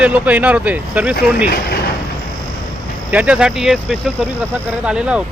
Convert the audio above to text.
लोक येणार होते सर्व्हिस रोडनी, त्यांच्यासाठी हे स्पेशल सर्व्हिस रस्ता करण्यात आलेला होता.